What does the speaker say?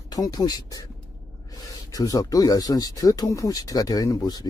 통풍 시트, 조수석도 열선 시트, 통풍 시트가 되어 있는 모습이고.